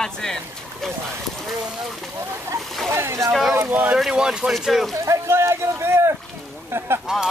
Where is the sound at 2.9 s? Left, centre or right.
Right.